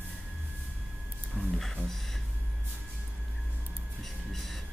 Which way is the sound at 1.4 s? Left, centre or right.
Centre.